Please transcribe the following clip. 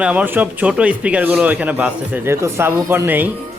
আমার সব ছোট স্পিকারগুলো এখানে বাজতেছে, যেহেতু সাবউফার নেই।